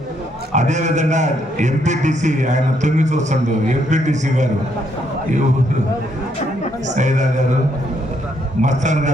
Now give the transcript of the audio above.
అదేవిధంగా ఎంపీటీసీ ఆయన తొంగి చూస్తుండు, ఎంపీటీసీ గారు సైదా గారు, మస్తాన్ గారు.